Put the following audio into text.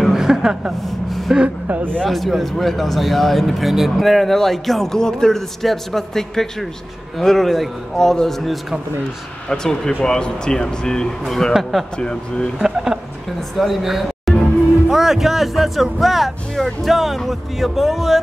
They asked who I was with. I was like, independent. There, and they're like, yo, go up there to the steps, they're about to take pictures. And literally, like, all those news companies. I told people I was with TMZ. I was like, I work with TMZ. Independent study, man. All right, guys, that's a wrap. We are done with the Ebola.